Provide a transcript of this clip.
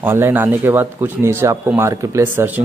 Online आने के बाद कुछ नीचे आपको market place searching.